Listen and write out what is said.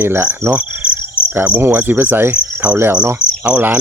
นี่แหละเนาะ ก็บ่ฮู้ว่าสิไปไสเฒ่าแล้วเนาะเอาหลาน